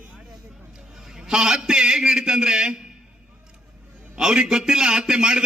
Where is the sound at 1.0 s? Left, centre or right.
Centre.